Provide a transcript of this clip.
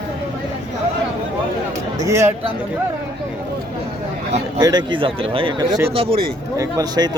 দেখি একটা। এটা কি জাতের ভাই? এটা সেই একবার সেই।